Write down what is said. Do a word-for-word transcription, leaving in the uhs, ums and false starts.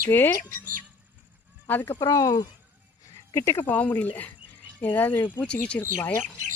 அதுக்கப்புறம் கிட்டக்க போக முடியல, ஏதாவது பூச்சி கீச்சி இருக்கும் பயம்.